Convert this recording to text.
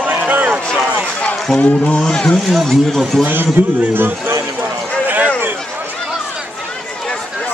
Hold on, fans. We have a flag on the field.